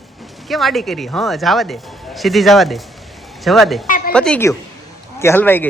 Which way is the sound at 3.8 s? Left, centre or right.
Left.